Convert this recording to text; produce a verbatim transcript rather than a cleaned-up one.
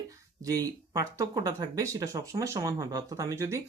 যেই পার্থক্যটা থাকবে সেটা সবসময় সমান হবে। অর্থাৎ আমি যদি